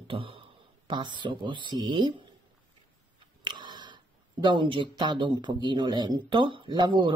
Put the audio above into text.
Passo così, do un gettato un pochino lento, lavoro.